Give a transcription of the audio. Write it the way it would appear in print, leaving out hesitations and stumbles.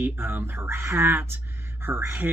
Her hat, her hair.